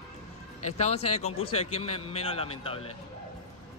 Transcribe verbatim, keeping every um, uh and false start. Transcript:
Estamos en el concurso de quién es menos lamentable.